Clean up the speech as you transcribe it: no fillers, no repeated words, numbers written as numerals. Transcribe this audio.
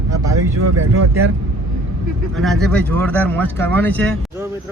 આ ભાવિક જુઓ બેઠો અત્યારે અને આજે ભાઈ જોરદાર મોજ કરવાની છે. જો મિત્રો.